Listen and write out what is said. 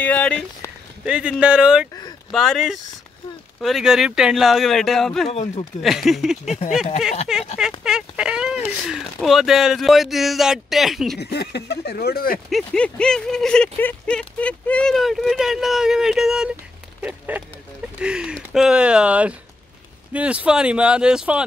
गाड़ी, ये जिंदा रोड, बारिश, और गरीब टेंट लगा के बैठे यहाँ पे। वो there is this is our tent. Road में टेंट लगा के बैठे साले। ओ यार, this is funny man, this is fun.